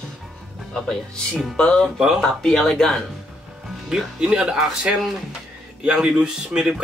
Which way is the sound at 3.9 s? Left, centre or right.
Centre.